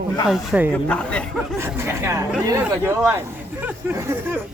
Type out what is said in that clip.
ไทยเสน นี่ก็เยอะไว้